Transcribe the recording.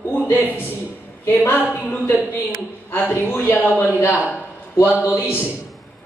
Un déficit que Martin Luther King atribuye a la humanidad cuando dice: